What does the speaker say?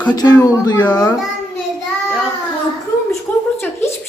Kaç ay oldu ya? Neden? Ya korkuyormuş, korkulacak hiçbir